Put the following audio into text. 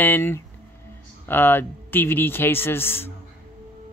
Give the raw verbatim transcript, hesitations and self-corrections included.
Uh, D V D cases.